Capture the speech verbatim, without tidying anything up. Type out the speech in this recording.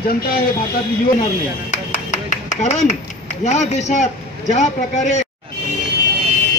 जनता हे भारतातली युवा नाही, कारण या देशात ज्या प्रकारे.